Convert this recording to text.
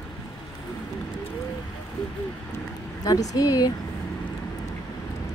Daddy's here.